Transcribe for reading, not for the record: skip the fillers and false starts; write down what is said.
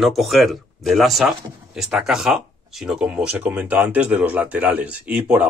No coger del asa esta caja, sino como os he comentado antes, de los laterales y por